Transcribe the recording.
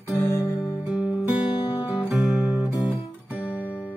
(no speech)